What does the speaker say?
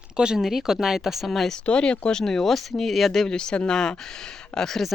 Кожен рік одна і та сама історія, кожної осені я дивлюся на хризантеми.